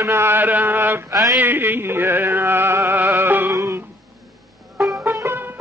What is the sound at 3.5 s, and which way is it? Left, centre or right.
Music, right.